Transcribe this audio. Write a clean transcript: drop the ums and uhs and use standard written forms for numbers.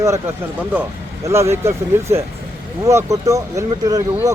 ಕ್ರಾಸ್ನಲ್ಲಿ ಬಂದು ಎಲ್ಲ ವೆಹಿಕಲ್ಸ್ ನಿಲ್ಲಿಸಿ ಹೂವು ಕೊಟ್ಟು, ಹೆಲ್ಮೆಟ್ ಇರೋರಿಗೆ ಹೂವು.